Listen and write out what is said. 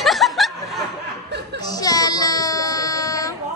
Shalom.